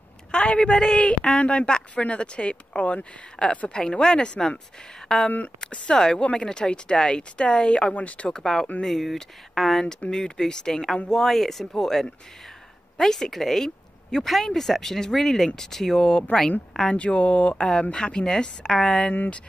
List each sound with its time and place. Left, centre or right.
0.3 s a woman's voice: centre
8.3 s a woman's voice: centre